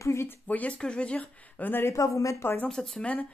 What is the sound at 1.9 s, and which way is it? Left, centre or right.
Speech, left.